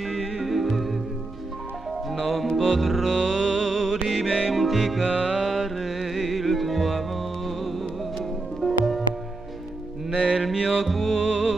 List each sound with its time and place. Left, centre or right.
0.0 s music: centre
2.5 s music: centre
3.1 s music: centre
5.0 s music: centre
5.4 s music: centre
10.1 s music: centre